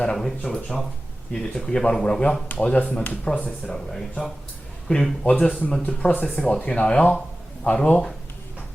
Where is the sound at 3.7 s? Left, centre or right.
Centre.